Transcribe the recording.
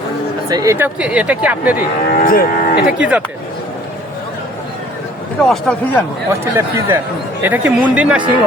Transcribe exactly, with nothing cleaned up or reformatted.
আচ্ছা, এটা কি এটা কি আপনারই? যে। এটা কি জাতের? এটা অস্টাল ফিজিয়ান। অস্ট্রেলিয়া ফিজার। এটা কি মুন্ডি না সিংহ?